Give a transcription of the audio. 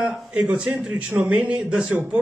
Egocentrično meni, da se v.